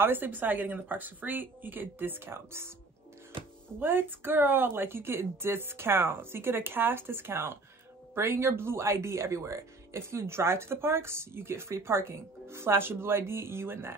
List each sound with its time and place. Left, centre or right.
0.0 s speech: right
3.8 s speech: right